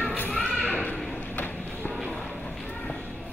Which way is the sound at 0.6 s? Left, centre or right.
Left.